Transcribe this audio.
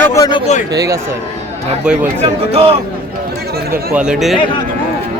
90, 90। ঠিক আছে, 90 বলছে। সুন্দর কোয়ালিটির।